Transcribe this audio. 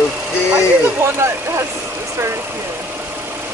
I do the one that has started here.